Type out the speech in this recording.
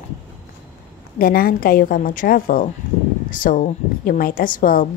Ganahan kayo ka mag-travel. So, you might as well.